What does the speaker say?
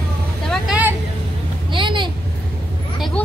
Se va a caer. Nene, ¿te gusta?